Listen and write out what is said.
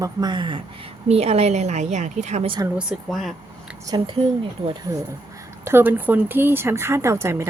มากๆ มีอะไรหลาย ๆ อย่างที่ทำให้ฉันรู้สึกว่าฉันทึ่งในตัวเธอ เธอเป็นคนที่ฉันคาดเดาใจไม่ได้